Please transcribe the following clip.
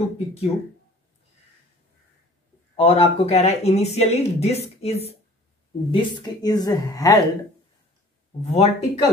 PQ, और आपको कह रहा है initially disc is held vertical.